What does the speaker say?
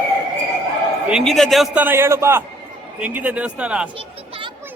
ಹೆಂಗಿದೆ ದೇವಸ್ಥಾನ ಹೇಳು ಬಾ, ಹೆಂಗಿದೆ ದೇವಸ್ಥಾನ?